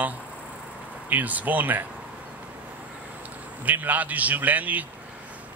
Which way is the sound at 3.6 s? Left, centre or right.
Right.